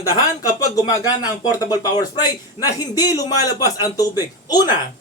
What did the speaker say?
Dahan kapag gumagana ang portable power spray na hindi lumalabas ang tubig. Una,